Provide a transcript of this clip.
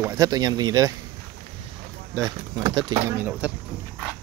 Ngoại thất anh em nhìn đây. Đây, ngoại thất thì anh em nhìn nội thất.